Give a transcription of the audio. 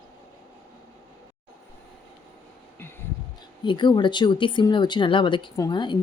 Egg உடச்சி ஊற்றி சிம்மில் வச்சு நல்லா வதக்கிக்கோங்க.